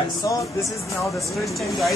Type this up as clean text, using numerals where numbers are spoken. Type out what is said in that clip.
So this is now the stretch chain, guys.